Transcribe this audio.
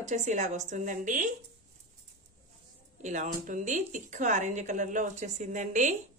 వచ్చేసి ఇలాగ వస్తుందండి, ఇలా ఉంటుంది. థిక్ ఆరెంజ్ కలర్లో వచ్చేసిందండి.